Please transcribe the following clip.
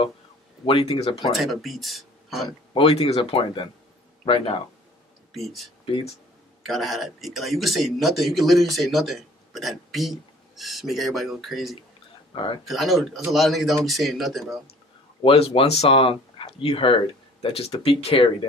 What do you think is important? The type of beats, huh? What do you think is important then, right now? Beats. Beats? Gotta have that beat. Like, you can say nothing. You can literally say nothing, but that beat just make everybody go crazy. All right. Cause I know there's a lot of niggas that don't be saying nothing, bro. What is one song you heard that just the beat carried?